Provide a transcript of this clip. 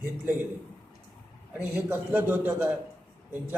घेतले गेले. आणि हे कसलं द्योतक आहे? त्यांच्या.